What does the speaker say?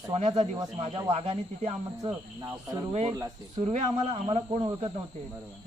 सोन्याचा दिवस. माझ्या वाघाने तिथे आमचं नाव खरंच सुर्वे कोरलं असेल. सुर्वे आम्हाला कोण ओळखत नव्हते. बरोबर.